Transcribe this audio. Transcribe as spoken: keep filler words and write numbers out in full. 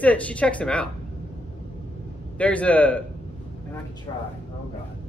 She checks him out. There's a, and I could try. Oh God.